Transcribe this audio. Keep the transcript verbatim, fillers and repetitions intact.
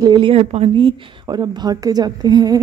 ले लिया है पानी और अब भाग के जाते हैं।